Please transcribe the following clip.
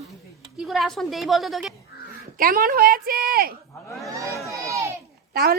কি করে আসন দেই বলতো তোকে? কেমন হয়েছে? তাহলে।